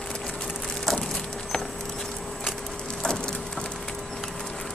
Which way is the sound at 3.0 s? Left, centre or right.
Centre.